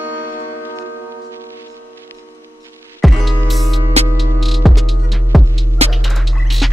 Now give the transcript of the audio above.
(no speech)